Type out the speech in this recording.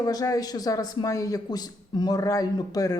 Вважаю, що зараз має якусь моральну перевагу.